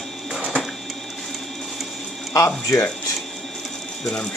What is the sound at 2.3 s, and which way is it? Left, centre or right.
Speech, left.